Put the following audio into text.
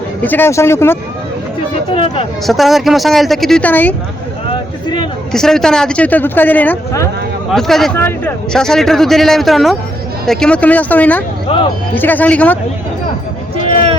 हिची काय सांगली किंमत? 70,000 किंमत सांगायला. तर किती वितान आहे? तिसऱ्या वितान आहे. आधीच्या वितान दूध काय दिले ना? दूध काय 6-6 लिटर दूध दिलेलं आहे मित्रांनो. तर किंमत कमी जास्त होईल ना? हिची काय सांगली किंमत?